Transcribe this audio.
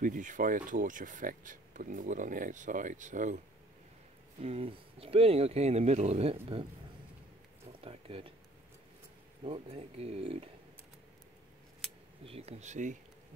Swedish Firetorch effect, putting the wood on the outside. So it's burning okay in the middle of it, but not that good. Not that good. As you can see,